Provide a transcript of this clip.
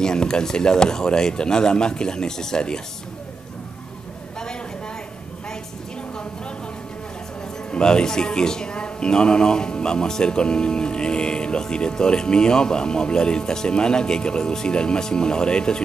Tenían canceladas las horas extras, nada más que las necesarias. ¿Va a existir un control con el tema de las horas extras? Va a existir. No, no, no, vamos a hacer con los directores míos, vamos a hablar esta semana que hay que reducir al máximo las horas extras.